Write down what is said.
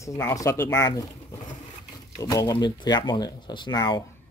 ស្នោសុទ្ធទៅបានទេបងគាត់មានប្រាប់មកនេះស្នោ។